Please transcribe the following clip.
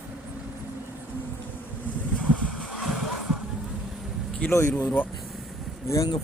Kilo 20 ரூபா. எங்கள்.